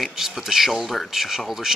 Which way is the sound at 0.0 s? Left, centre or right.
Centre.